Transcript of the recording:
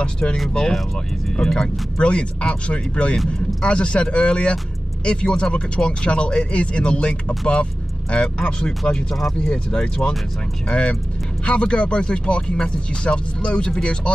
Less turning involved? Yeah, a lot easier. Okay, brilliant, absolutely brilliant. As I said earlier, if you want to have a look at Twonk's channel, it is in the link above. Absolute pleasure to have you here today, Twonk. Cheers, thank you. Have a go at both those parking methods yourself. There's loads of videos.